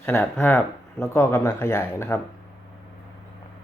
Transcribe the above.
ขนาดภาพแล้วก็กำลังขยายนะครับ